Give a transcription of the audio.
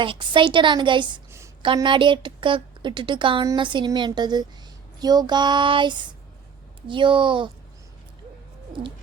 Excited ആണ് guys. കണ്ണാടിയൊക്കെ ഇട്ടിട്ട് കാണുന്ന സിനിമയാണ് കേട്ടത്. യോ ഗായ്സ്, യോ.